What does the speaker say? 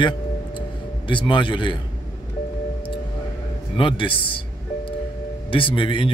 Here, this module here, not this. This may be engine.